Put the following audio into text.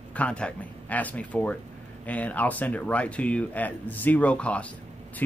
Contact me. Ask me for it, and I'll send it right to you at zero cost.